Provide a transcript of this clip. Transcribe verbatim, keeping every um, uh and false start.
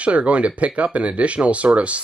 Actually are going to pick up an additional sort of